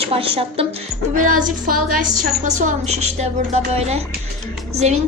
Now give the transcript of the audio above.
Başlattım. Bu birazcık Fall Guys çakması olmuş işte burada böyle. Zemin.